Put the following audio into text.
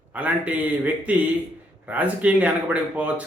అలాంటి వ్యక్తి రాజకీయంగా వెనకబడిపోవచ్చు.